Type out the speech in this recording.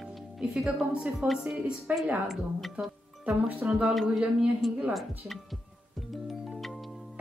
E fica como se fosse espelhado. Então, tá mostrando a luz da minha ring light.